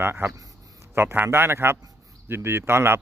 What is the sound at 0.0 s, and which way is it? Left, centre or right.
A man's voice, right.